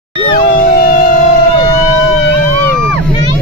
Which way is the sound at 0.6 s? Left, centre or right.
Left.